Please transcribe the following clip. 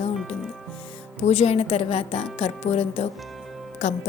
ఉంటుంది. పూజ అయిన తర్వాత కర్పూరంతో.